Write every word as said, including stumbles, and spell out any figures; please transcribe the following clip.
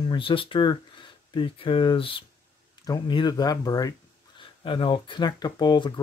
Resistor because don't need it that bright. And I'll connect up all the